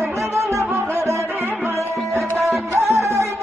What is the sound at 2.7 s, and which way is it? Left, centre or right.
Music, right.